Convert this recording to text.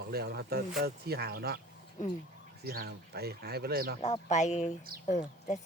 อกแล้วนะครับแต่ที่หาวเนาะ อืม ที่หาวไปหายไปเลยเนาะ เราไป เออแต่